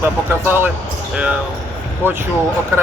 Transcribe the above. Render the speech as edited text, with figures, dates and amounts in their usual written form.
Показали. Хочу окремо.